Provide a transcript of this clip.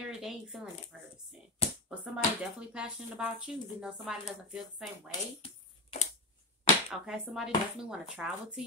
They ain't feeling that person. But somebody definitely passionate about you, even though somebody doesn't feel the same way. Okay, somebody definitely want to travel to